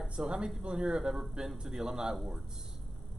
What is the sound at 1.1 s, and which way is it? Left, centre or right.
Speech, centre.